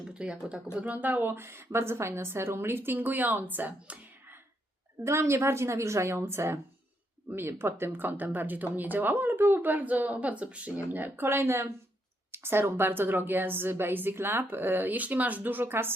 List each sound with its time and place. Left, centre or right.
0.0 s speech: centre
5.0 s speech: right
7.9 s speech: right
10.9 s speech: right